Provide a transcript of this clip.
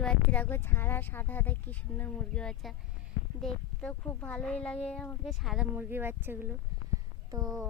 বাচ্চা দেখো ছাড়া সাদা সাদা কি সুন্দর মুরগির বাচ্চা, দেখতে খুব ভালোই লাগে আমাকে সাদা মুরগির বাচ্চাগুলো। তো।